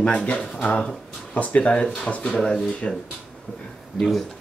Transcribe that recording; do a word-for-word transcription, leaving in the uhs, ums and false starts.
Might get uh, hospital hospitalization. Due.